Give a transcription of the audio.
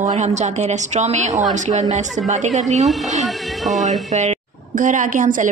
और हम जाते हैं रेस्टोरेंट में और उसके बाद मैं इससे बातें कर रही हूँ और फिर घर आके हम।